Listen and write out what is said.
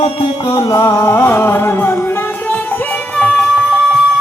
পিতলায়। কন্যা দেখি।